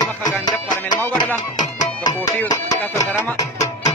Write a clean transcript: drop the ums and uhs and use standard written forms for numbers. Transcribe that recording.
مخه ګندک پر مېلمه وګټله د کوټې کسه سره.